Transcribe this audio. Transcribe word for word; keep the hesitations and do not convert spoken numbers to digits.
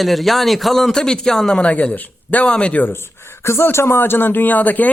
Gelir. Yani kalıntı bitki anlamına gelir. Devam ediyoruz. Kızılçam ağacının dünyadaki